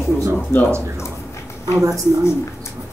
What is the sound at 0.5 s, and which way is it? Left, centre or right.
Speech, left.